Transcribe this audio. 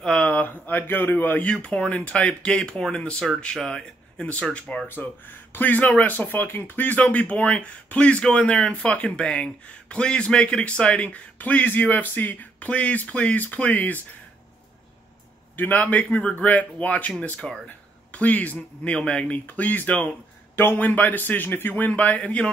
I'd go to YouPorn and type gay porn in the search bar. So please no wrestle fucking. Please don't be boring. Please go in there and fucking bang. Please make it exciting. Please, UFC. Please, please, please. Do not make me regret watching this card. Please, Neil Magny. Please don't. Don't win by decision. If you win by, you know,